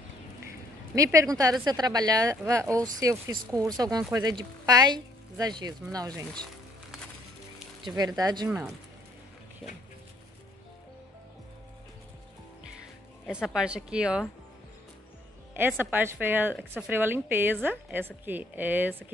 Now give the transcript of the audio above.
Me perguntaram se eu trabalhava ou se eu fiz curso, alguma coisa de paisagismo. Não, gente. De verdade, não. Aqui, ó. Essa parte aqui, ó. Essa parte foi a que sofreu a limpeza. Essa aqui.